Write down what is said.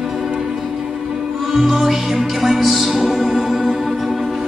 Nohim kimainsu.